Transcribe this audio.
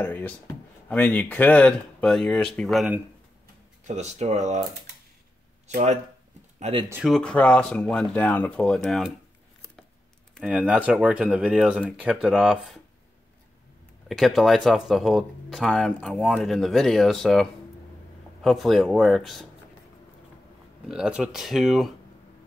Batteries. I mean, you could, but you're just be running to the store a lot. So I did two across and one down to pull it down. And that's what worked in the videos, and it kept it off. It kept the lights off the whole time I wanted in the video, so hopefully it works. That's with two.